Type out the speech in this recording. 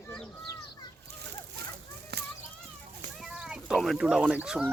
টমেটোটা অনেক সুন্দর।